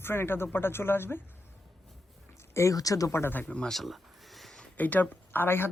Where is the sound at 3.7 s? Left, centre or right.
Centre.